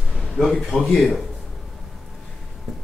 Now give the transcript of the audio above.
여기 벽이에요.